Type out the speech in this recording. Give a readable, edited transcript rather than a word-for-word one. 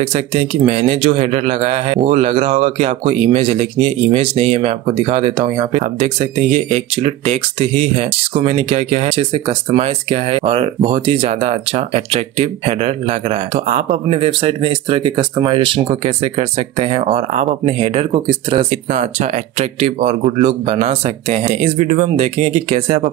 देख सकते हैं कि मैंने जो हेडर लगाया है वो लग रहा होगा कि आपको इमेज है, लेकिन ये इमेज नहीं है। मैं आपको दिखा देता हूँ। यहाँ पे आप देख सकते हैं ये एक्चुअली टेक्स्ट ही है जिसको मैंने क्या किया है, अच्छे से कस्टमाइज किया है और बहुत ही ज्यादा अच्छा अट्रैक्टिव हेडर लग रहा है। तो आप अपने वेबसाइट में इस तरह के कस्टमाइजेशन को कैसे कर सकते हैं और आप अपने हेडर को किस तरह से इतना अच्छा अट्रैक्टिव और गुड लुक बना सकते हैं, इस वीडियो में हम देखेंगे कि कैसे आप।